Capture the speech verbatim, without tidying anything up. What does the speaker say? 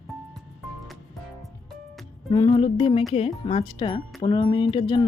নুন হলুদ দিয়ে মেখে মাছটা পনেরো মিনিটের জন্য।